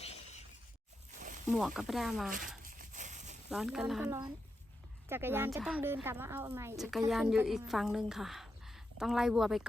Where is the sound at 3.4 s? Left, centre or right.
Centre.